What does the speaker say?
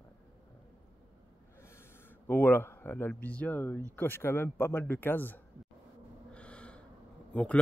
Bon voilà, l'Albizia, il coche quand même pas mal de cases. Donc là,